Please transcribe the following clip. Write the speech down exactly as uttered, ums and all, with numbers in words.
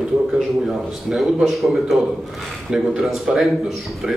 To vam kažem u javnost, ne udbaškom metodom, nego transparentnošću.